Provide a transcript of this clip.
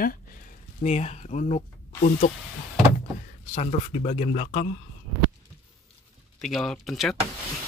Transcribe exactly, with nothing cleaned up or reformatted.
Ini ya, untuk untuk sunroof di bagian belakang tinggal pencet.